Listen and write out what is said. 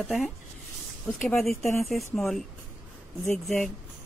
जाता है। उसके बाद इस तरह से स्मॉल जिगजैग।